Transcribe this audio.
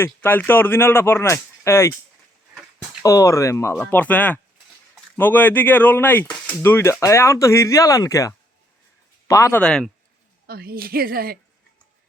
তাহলে তো অরিজিনালটা পরে নাই। এই ওরে মালা পড়ছে। হ্যাঁ, মগো এদিকে রোল নাই দুইটা। এই এখন তো হিরিয়ালান কে পাতা দেখেন। যায়।